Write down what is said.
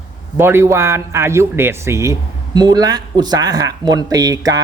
บริวารอายุเดชศรีมูละอุตสาหะมนตรีกา